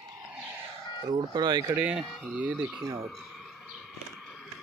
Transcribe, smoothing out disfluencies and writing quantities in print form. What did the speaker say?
Road पर आए खड़े हैं, ये देखिए आप।